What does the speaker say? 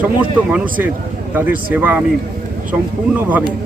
সমস্ত মানুষের তাদের সেবা আমি সম্পূর্ণভাবে।